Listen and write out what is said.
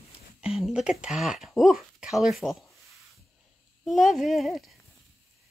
And look at that. Ooh, colorful. Love it.